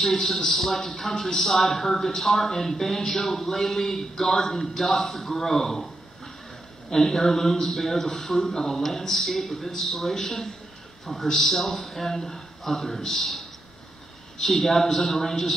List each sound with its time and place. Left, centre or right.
0.4 s a man's voice: left
0.7 s a man's voice: centre
6.9 s a man's voice: centre